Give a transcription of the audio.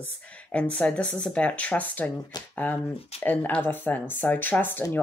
And so this is about trusting in other things. So trust in your